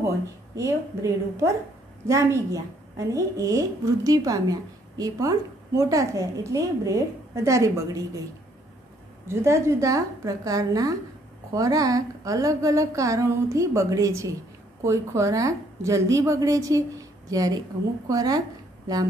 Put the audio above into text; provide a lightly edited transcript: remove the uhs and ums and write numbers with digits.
હોય એ બ્રેડ ઉપર જામી ગયા અને એ વૃદ્ધિ પામ્યા, એ પણ મોટા થયા, એટલે બ્રેડ વધારે બગડી ગઈ. જુદા જુદા પ્રકારના ખોરાક અલગ અલગ કારણોથી બગડે છે. કોઈ ખોરાક જલ્દી બગડે છે, જ્યારે અમુક ખોરાક લાંબા.